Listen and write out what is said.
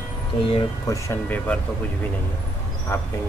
तो ये question paper तो कुछ भी नहीं है, आप कहेंगे।